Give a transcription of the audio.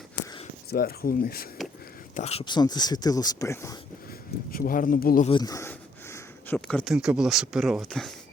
Зверху вниз. Так, щоб сонце світило в спину. Щоб гарно було видно. Щоб картинка була суперова.